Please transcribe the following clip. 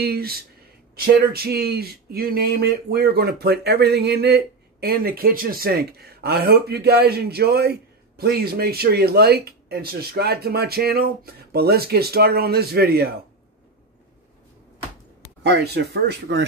Cheddar cheese, you name it. We're going to put everything in it and the kitchen sink. I hope you guys enjoy. Please make sure you like and subscribe to my channel. But let's get started on this video. All right, so first we're going to